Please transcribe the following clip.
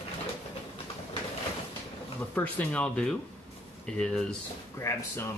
The first thing I'll do is grab some